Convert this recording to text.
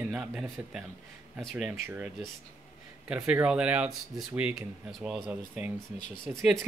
and not benefit them. That's for damn sure. I just got to figure all that out this week, and as well as other things. And it's just it's